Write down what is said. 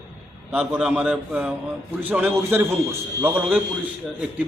তারপরে আমার পুলিশের অনেক অফিসারই ফোন করছে, লগে লগে পুলিশ অ্যাক্টিভ।